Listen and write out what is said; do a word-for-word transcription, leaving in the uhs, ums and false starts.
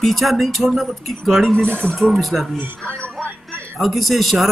पीछा नहीं छोड़ना, मतलब कि गाड़ी मेरे कंट्रोल में चलानी है। आगे से इशारा।